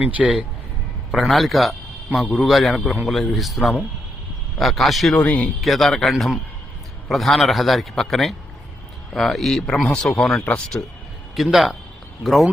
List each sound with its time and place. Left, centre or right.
0.0 s a man's voice: centre
1.1 s a man's voice: centre
5.2 s speech: centre
5.5 s a man's voice: centre
11.3 s a man's voice: centre